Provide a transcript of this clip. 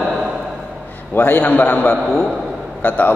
Wahai hamba-hambaku, kata